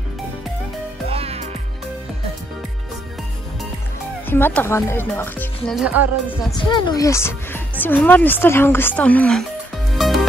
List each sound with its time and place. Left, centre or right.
1.1 s music: centre
4.3 s speech: centre
5.7 s speech: centre
6.2 s speech: centre
9.9 s music: centre